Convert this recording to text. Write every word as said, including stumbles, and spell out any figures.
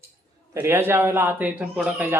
तर या जेवायला आता इथून पुढं काही.